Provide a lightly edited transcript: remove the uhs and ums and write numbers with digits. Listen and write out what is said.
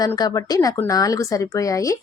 కాబట్టి నాకు 4 సరిపోయాయి.